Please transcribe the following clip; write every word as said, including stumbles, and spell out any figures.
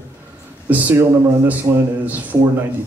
The serial number on this one is four ninety.